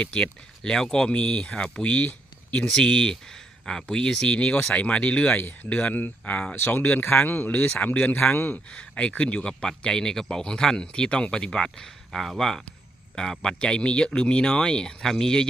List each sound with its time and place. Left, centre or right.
0.0 s speech: left
2.0 s a sound: left
2.6 s speech: centre
6.6 s speech: left; by 15.4 s centre